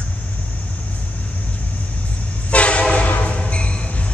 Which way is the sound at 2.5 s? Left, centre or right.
Left.